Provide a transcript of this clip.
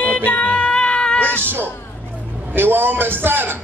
Mwisho niwaombe sana.